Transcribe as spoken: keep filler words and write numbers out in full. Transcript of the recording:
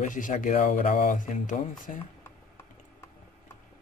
Ver si se ha quedado grabado ciento once.